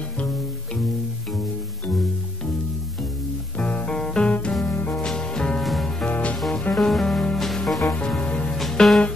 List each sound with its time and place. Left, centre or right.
3.5 s music: centre
4.6 s music: left
5.0 s music: centre
6.0 s music: centre
6.7 s music: centre
8.2 s music: centre
8.5 s music: centre